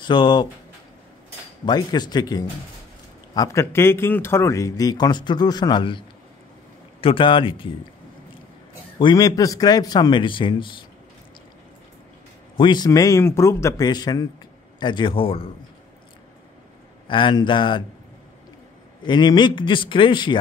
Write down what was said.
So, by case taking, after taking thoroughly the constitutional totality, we may prescribe some medicines which may improve the patient as a whole. And the anemic dyscrasia.